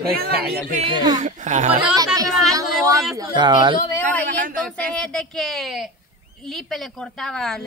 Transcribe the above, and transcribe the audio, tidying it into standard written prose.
Lo que yo veo ahí entonces es de que Lipe le cortaba.